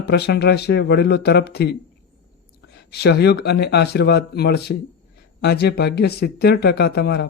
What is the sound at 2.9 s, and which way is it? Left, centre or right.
Speech, left.